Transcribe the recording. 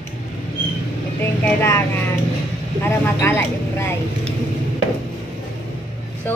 Ito yung kailangan para makala yung rice. So,